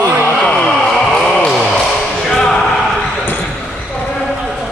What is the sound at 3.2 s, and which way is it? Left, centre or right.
Basketball bounce, left.